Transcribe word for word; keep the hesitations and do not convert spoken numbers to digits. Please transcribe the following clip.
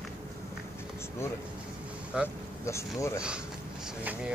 Sudore. Eh? Da sudore. Sì, mi.